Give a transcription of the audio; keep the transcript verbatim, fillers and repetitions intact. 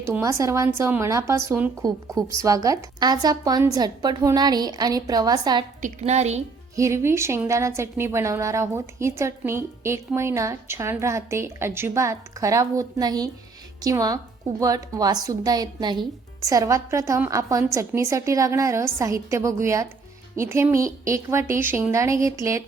तुम्हा सर्वांचं मनापासून खूप खूप स्वागत. आज आपण झटपट होणारी आणि प्रवासात टिकणारी हिरवी शेंगदाणा चटणी बनवणार आहोत. ही चटणी एक महिना छान राहते, अजिबात खराब होत नाही किंवा कुबट वाससुद्धा येत नाही. सर्वात प्रथम आपण चटणीसाठी लागणारं साहित्य बघूयात. इथे मी एक वाटी शेंगदाणे घेतलेत.